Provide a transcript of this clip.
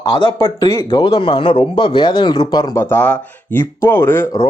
அதை பற்றி கௌதம் மேனன் ரொம்ப வேதனையில் இருப்பார்னு பார்த்தா இப்போ அவர்.